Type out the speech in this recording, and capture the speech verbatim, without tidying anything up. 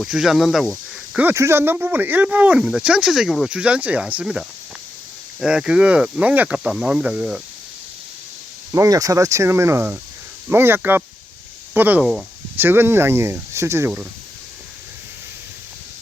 주지 않는다고. 그거 주지 않는 부분은 일부분입니다. 전체적으로 주지 않지 않습니다. 예, 그거 농약값도 안 나옵니다. 그 농약 사다 치면은 농약값보다도 적은 양이에요, 실제적으로는.